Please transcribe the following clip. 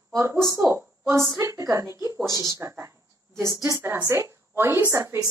और उसको कॉन्स्ट्रिक्ट करने की कोशिश करता है। जिस तरह से ऑयली सरफेस।